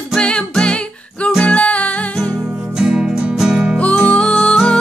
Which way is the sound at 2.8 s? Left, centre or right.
Centre.